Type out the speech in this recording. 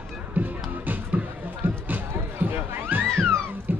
Yeah.